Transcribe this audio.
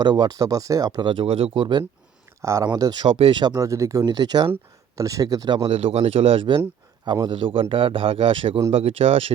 WhatsApp আছে, আপনারা যোগাযোগ করবেন। আর আমাদের শপে এসে আপনারা যদি কেউ নিতে চান তাহলে সেক্ষেত্রে আমাদের দোকানে চলে আসবেন। আমাদের দোকানটা ঢাকা সেগুনবাগিচা।